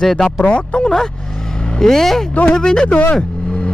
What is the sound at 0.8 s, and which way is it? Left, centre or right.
Speech, centre.